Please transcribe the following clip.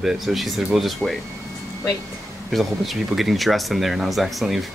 Bit, so she said we'll just wait. Wait. There's a whole bunch of people getting dressed in there, and I was accidentally